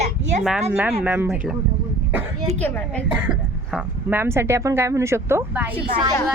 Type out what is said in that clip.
Ma'am, ma'am, ma'am म्हटलं. ठीक आहे मॅम. हां, मॅमसाठी आपण काय म्हणू शकतो? बाई.